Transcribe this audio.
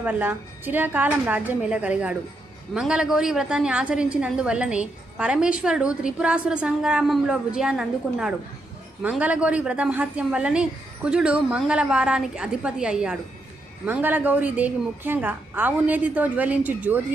వల్ల చిరకాలం రాజ్యమేలగలిగాడు. మంగళగౌరి వ్రతాన్ని ఆచరించినందువల్లనే పరమేశ్వరుడు త్రిపురాసుర సంగ్రామంలో విజయాన్ని అందుకున్నాడు. మంగళగౌరి వ్రత మహత్యం వల్లనే కుజుడు మంగళవారానికి అధిపతి అయ్యాడు. మంగళగౌరీ దేవి ముఖ్యంగా ఆవు నేతితో జ్వలించు జ్యోతి.